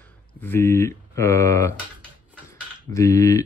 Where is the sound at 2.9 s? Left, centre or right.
Centre.